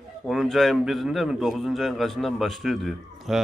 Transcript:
10. ayın birinde mi 9. ayın kaçından başlıyor diyor. He.